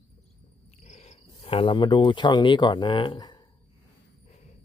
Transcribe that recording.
เรามาดูช่องนี้ก่อนนะ